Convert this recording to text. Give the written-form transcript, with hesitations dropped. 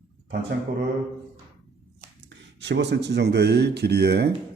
반창고를 15cm 정도의 길이에.